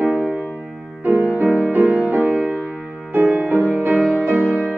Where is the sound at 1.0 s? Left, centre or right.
Right.